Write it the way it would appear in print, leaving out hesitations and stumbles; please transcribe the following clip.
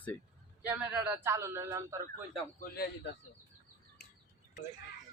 ক্যামেরাটা চালু নাহলে আমি তোর কইতাম কইলে যেতেছে।